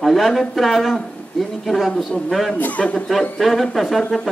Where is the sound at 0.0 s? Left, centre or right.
Centre.